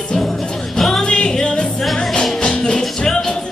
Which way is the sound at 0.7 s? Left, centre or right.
Centre.